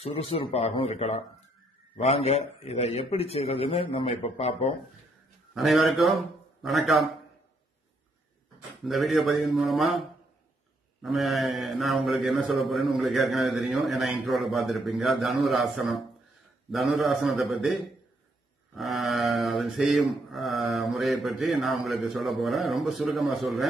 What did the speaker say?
சுறுசுறுப்பாகவும் இருக்கலாம். வாங்க, இதை எப்படி செய்யறதுன்னு நம்ம இப்ப பார்ப்போம். அனைவருக்கும் வணக்கம். இந்த வீடியோ பதிவின் மூலமா நான் உங்களுக்கு என்ன சொல்ல போறேன்னு உங்களுக்கு ஏற்கனவே தெரியும். ஏன்னா இன்ட்ரோல பார்த்துருப்பீங்க. தனுராசனத்தை பத்தி, அது செய்யும் முறையை பற்றி நான் உங்களுக்கு சொல்ல போறேன். ரொம்ப சுருக்கமா சொல்றேன்.